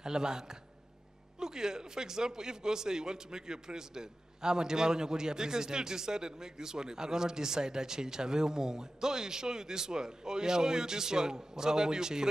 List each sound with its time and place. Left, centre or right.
0.0 s a man's voice: centre